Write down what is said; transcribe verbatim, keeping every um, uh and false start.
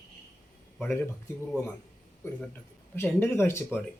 വളരെ ഭക്തിപൂർവമാണ് ഒരു ഘട്ടത്തിൽ. പക്ഷെ എന്റെ ഒരു കാഴ്ചപ്പാട്.